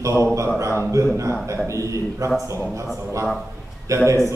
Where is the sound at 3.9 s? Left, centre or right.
Right.